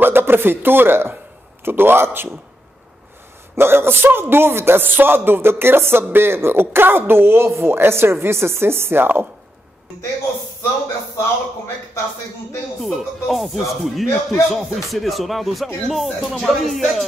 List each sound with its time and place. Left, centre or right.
0.0 s speech: right
3.5 s speech: right
12.7 s speech: centre